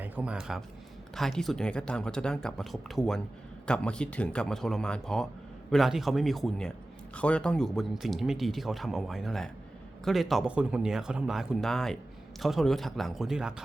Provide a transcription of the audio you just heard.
เข้ามาครับ ท้ายที่สุดยังไงก็ตามเขาจะต้องกลับมาทบทวน กลับมาคิดถึงกลับมาทรมาน เพราะเวลาที่เขาไม่มีคุณเนี่ยเขาจะต้องอยู่บนสิ่งที่ไม่ดีที่เขาทำเอาไว้นั่นแหละ ก็เลยตอบว่าคนคนนี้เขาทำร้ายคุณได้ เขาทรยศหักหลังคนที่รัก